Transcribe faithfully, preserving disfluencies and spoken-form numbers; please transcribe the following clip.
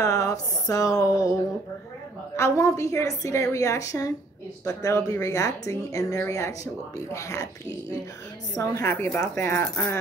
So I won't be here to see their reaction, but they'll be reacting and their reaction will be happy. So I'm happy about that. Um,